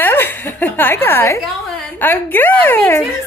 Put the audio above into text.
Hi, guys. How's it going? I'm good.